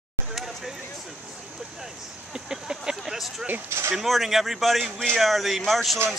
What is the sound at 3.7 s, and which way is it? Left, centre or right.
Speech, right.